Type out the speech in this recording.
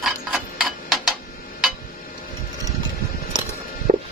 (no speech)